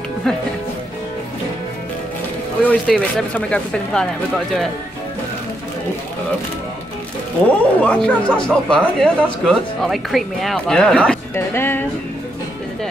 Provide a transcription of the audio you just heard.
We always do this. Every time we go Forbidden Planet, we've got to do it. Oh, hello. Oh, actually, that's not bad. Yeah, that's good. Oh, they creep me out. Like. Yeah. Da-da-da. Da-da-da.